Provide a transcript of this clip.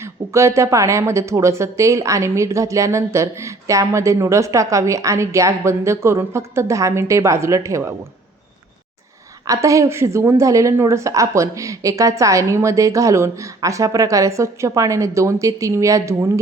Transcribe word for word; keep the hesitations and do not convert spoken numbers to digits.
उकळत्या पाण्यामध्ये थोडंसं तेल आणि मीठ घातल्यानंतर त्यामध्ये नूडल्स टाकावे आणि गॅस बंद करून फक्त दहा मिनिटे बाजूला ठेवावं. आता हे शिजवून झालेले नूडल्स आपण एका चाळणीमध्ये घालून अशा प्रकारे स्वच्छ पाण्याने दोन ते तीन वेळा धुवून.